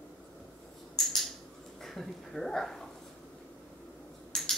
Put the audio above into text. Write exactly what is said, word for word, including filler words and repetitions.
Good girl.